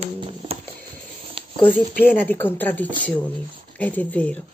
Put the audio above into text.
così piena di contraddizioni. Ed è vero.